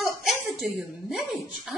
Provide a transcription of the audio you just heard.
However do you manage?